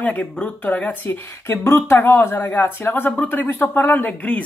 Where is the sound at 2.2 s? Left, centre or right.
Left.